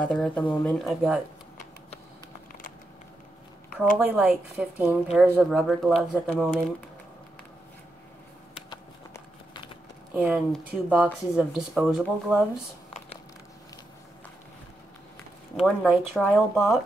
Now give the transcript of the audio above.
Leather at the moment. I've got probably like 15 pairs of rubber gloves at the moment, and 2 boxes of disposable gloves, 1 nitrile box.